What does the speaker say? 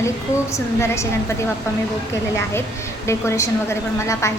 खूप सुंदर असे गणपती बाप्पा मी बुक केलेले आहेत. डेकोरेशन वगैरे पण मला पाहिजे.